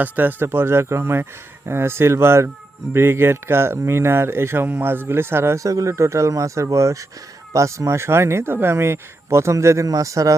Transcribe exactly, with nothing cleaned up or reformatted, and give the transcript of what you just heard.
আস্তে আস্তে পর্যায়ক্রমে সিলভার, ব্রিগেড, মিনার এইসব মাছগুলি ছাড়া হয়েছে। ওগুলি টোটাল মাছের বয়স পাঁচ মাস হয়নি। তবে আমি প্রথম যেদিন মাছ ছাড়া।